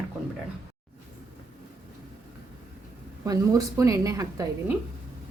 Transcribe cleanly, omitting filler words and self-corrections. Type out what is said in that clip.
ಮಾಡ್ಕೊಂಡ್ಬಿಡೋಣ. ಒಂದು 3 ಸ್ಪೂನ್ ಎಣ್ಣೆ ಹಾಕ್ತಾಯಿದ್ದೀನಿ.